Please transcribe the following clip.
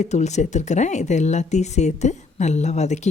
தூள் சேர்த்துருக்கிறேன். இது எல்லாத்தையும் சேர்த்து நல்லா வதக்கி.